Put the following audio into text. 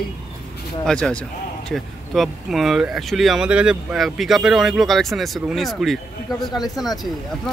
আচ্ছা আচ্ছা, ঠিক আছে। তো অ্যাকচুয়ালি আমাদের কাছে পিক আপের অনেকগুলো কালেকশন এসেছে তো 19-20-র। পিক আপের কালেকশন আছে আপনার।